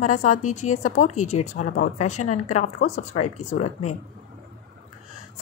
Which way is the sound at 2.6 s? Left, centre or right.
Left.